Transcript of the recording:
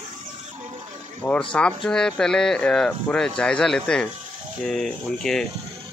और सांप जो है पहले पूरे जायज़ा लेते हैं कि उनके।